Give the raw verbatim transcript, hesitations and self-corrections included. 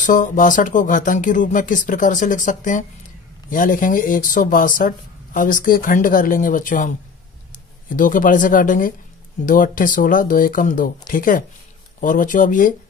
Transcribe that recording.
सौ बासठ को घातांकी रूप में किस प्रकार से लिख सकते हैं, यहाँ लिखेंगे एक सौ बासठ। अब इसके खंड कर लेंगे बच्चों, हम दो के पाड़े से काटेंगे, दो अट्ठे सोलह, दो एकम दो, ठीक है। और बच्चों अब ये।